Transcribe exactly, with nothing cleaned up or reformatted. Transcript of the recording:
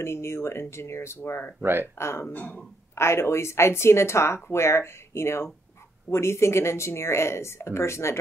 Knew what engineers were. Right. Um, I'd always, I'd seen a talk where, you know, what do you think an engineer is? A Mm. person that